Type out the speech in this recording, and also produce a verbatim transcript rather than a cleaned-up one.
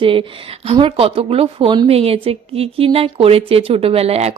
আমার কতগুলো ফোন ভেঙেছে, কি কি না করেছে ছোটোবেলায়।